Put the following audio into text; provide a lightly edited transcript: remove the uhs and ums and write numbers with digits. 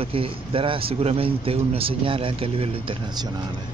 Che darà sicuramente un segnale anche a livello internazionale.